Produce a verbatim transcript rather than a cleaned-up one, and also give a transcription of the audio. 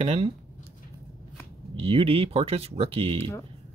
U D Portraits rookie. Oh.